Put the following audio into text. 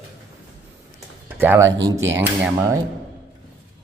Trả lại hiện trạng nhà mới.